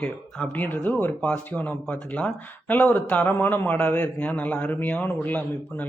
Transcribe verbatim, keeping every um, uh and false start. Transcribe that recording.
அப்படின்றது ஒரு பாசிட்டிவாக நம்ம பார்த்துக்கலாம். நல்ல ஒரு தரமான மாடாகவே இருக்குங்க. நல்ல அருமையான உடல் அமைப்பு. நல்ல.